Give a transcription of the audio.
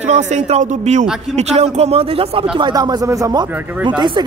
Tiver uma central do Bill e tiver um comando, ele já sabe o que vai dar mais ou menos a moto. Pior que é verdade. Não tem segredo.